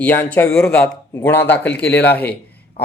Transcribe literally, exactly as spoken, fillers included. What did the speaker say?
यांच्या विरोधात गुन्हा दाखल केलेला आहे.